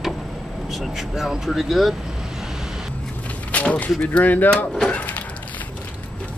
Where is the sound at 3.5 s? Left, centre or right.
Left.